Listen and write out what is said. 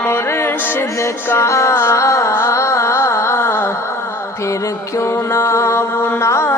मुर्शिद का, फिर क्यों ना वो ना।